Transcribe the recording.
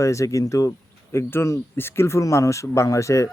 হয়েছে, কিন্তু একজন স্কিলফুল মানুষ বাংলাদেশে।